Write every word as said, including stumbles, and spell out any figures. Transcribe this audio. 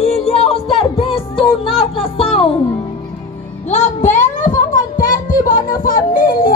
O serviço na nação. La bela foi contente bona família.